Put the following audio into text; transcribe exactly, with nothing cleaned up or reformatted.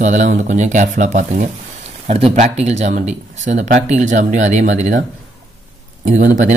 So அதெல்லாம் வந்து கொஞ்சம் கேர்ஃபுல்லாக பார்த்துங்க. அடுத்து practical geometry. So இந்த ப்ராக்டிக்கல் ஜாமெண்ட்ரியும் அதே மாதிரி தான். இதுக்கு வந்து பார்த்தீங்கன்னா.